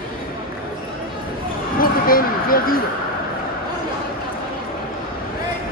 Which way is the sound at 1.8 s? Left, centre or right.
Left.